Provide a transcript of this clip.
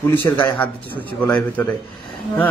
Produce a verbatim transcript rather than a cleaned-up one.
পুলিশের গায়ে হাত দিচ্ছে সচিবালয়ের ভেতরে, হ্যাঁ।